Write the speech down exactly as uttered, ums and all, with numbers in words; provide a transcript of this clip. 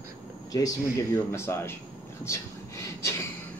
Jason would give you a massage.